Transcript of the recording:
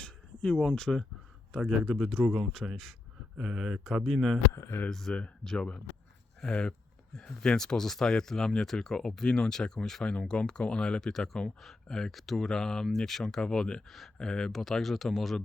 I łączy tak jak gdyby drugą część kabiny z dziobem. Więc pozostaje dla mnie tylko obwinąć jakąś fajną gąbką, a najlepiej taką, która nie wsiąka wody, bo także to może.